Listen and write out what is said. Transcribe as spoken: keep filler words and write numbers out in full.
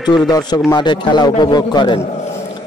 প্রচুর দর্শক মাঠে খেলা উপভোগ করেন।